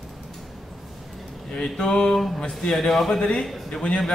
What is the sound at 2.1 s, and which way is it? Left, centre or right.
Speech, centre.